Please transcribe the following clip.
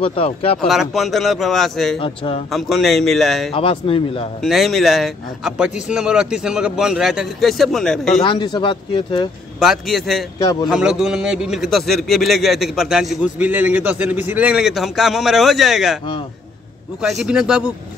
बताओ क्या? हमारा 15 नंबर प्रवास है। अच्छा। हमको नहीं मिला है। आवास नहीं मिला है? नहीं मिला है। अब 25 नंबर और 30 नंबर का बन रहा है, तो कैसे बन रहा है भाई? प्रधान जी से बात किए थे? बात किए थे। क्या बोले? हम लोग दोनों में भी मिलकर 10,000 रुपये भी ले गए थे कि प्रधान जी घूस भी ले लेंगे, 10,000 20 ले लेंगे तो हम काम हमारा हो जाएगा। हाँ। वो कहे कि विनोद बाबू।